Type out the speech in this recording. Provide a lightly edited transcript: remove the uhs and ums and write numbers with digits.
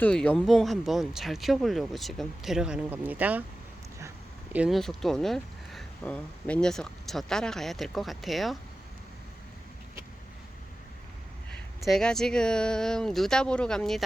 또 연봉 한번 잘 키워보려고 지금 데려가는 겁니다. 자, 이 녀석도 오늘 몇 녀석 저 따라가야 될 것 같아요. 제가 지금 누다 보러 갑니다.